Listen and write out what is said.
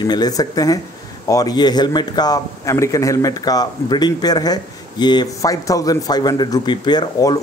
में ले सकते हैं। और ये हेलमेट का, अमेरिकन हेलमेट का ब्रीडिंग पेयर है। ये 5500 rupee pair all.